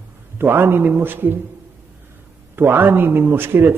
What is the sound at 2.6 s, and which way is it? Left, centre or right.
Speech, right.